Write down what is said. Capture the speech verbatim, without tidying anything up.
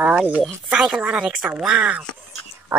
और ये है साइकिल वाला रिक्शा, वाह। और।